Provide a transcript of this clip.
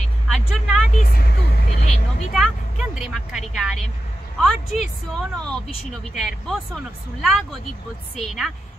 Aggiornati su tutte le novità che andremo a caricare. Oggi sono vicino Viterbo, sono sul lago di Bolsena.